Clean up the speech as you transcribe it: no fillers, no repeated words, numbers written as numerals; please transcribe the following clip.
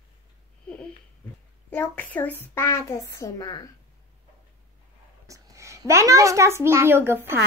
Luxus-Badezimmer. Wenn euch das Video gefallen